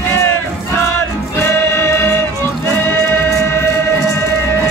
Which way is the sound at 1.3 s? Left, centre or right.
Left.